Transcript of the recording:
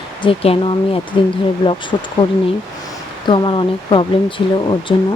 যে কেন আমি এতদিন ধরে ব্লগ শ্যুট করিনি। তো আমার অনেক প্রবলেম ছিল ওর জন্য।